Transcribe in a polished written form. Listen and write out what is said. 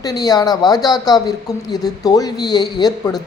கூட்டணியான பாஜகவிற்கும் இது தோல்வியை ஏற்படுத்தும்.